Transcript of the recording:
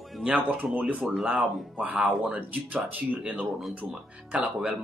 Ñaagortonoo lefol laamu ko haa wona dictature e nder oɗon tuma. Kala ko welma.